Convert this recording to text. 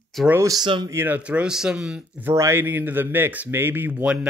Throw some variety into the mix. Maybe one